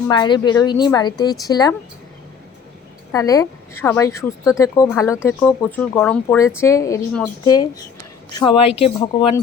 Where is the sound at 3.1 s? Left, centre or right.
Centre.